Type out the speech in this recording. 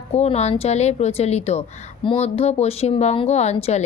কোন অঞ্চলে প্রচলিত? মধ্য পশ্চিমবঙ্গ অঞ্চলে।